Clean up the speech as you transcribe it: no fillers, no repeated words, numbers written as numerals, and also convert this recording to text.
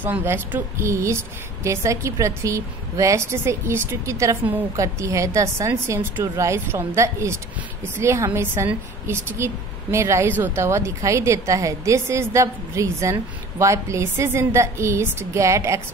From west to east, जैसा कि पृथ्वी waste से ईस्ट की तरफ मूव करती है, the sun seems to rise from the east, इसलिए हमें सन ईस्ट की में राइज होता हुआ दिखाई देता है। This is the reason why places in the east get.